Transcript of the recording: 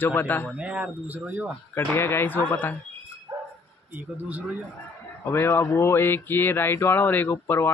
जो पता ना यार दूसरो जो कट गया गाइस वो पतंग। एक दूसरो जो। अबे अब वो एक ये राइट वाला और एक ऊपर वाला।